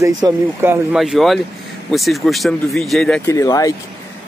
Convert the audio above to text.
Aí seu amigo Carlos Magioli. Vocês gostando do vídeo aí, dá aquele like.